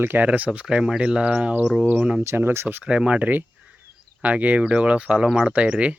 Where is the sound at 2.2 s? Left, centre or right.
Right.